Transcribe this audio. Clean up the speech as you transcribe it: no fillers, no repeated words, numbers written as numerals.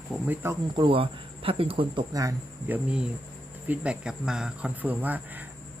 ผมไม่ต้องกลัวถ้าเป็นคนตกงาน เดี๋ยวมี feedback กลับมา confirm ว่า